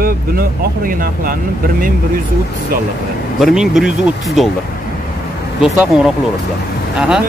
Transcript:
Buni oxirgi narxlarini 1130 dollar qo'yamiz. 1130 dollar. Do'stlar, qo'ng'iroq qilaverasizlar. Aha.